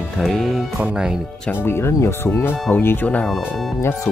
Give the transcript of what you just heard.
Thấy con này được trang bị rất nhiều súng nhá, hầu như chỗ nào nó cũng nhét súng.